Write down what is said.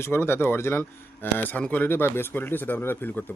করবেন, তাতে original sound quality বা বেস কোয়ালিটি সেটা আপনারা ফিল করতে।